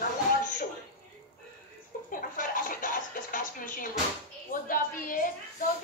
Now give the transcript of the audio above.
Would that be it?